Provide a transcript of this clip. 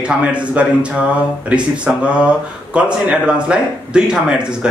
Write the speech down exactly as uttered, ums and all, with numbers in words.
ठाउँमा एडजस्ट गरिन्छ रिसिप्टसँग, कल्स इन एडभान्सलाई दुई ठाउँमा एडजस्ट।